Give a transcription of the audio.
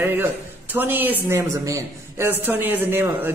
Very good. Tony is name of the man. Is Tony is the name of a